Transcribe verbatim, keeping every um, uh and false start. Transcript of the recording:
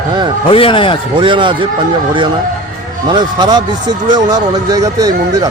হ্যাঁ, হরিয়ানায় আছে। হরিয়ানা আছে, পাঞ্জাব, হরিয়ানা, মানে সারা বিশ্বে জুড়ে ওনার অনেক জায়গাতে এই মন্দির আছে।